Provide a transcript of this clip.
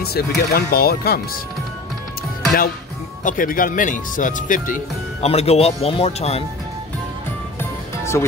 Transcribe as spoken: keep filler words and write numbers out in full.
If we get one ball, it comes. Now, okay, we got a mini, so that's fifty. I'm gonna go up one more time. So we